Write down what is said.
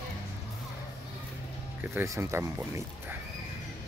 Qué tradición tan bonita.